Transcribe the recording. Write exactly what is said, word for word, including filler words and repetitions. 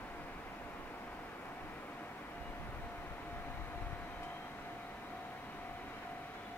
(no speech)